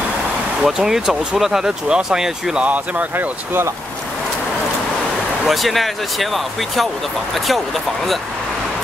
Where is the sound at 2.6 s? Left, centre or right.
Right.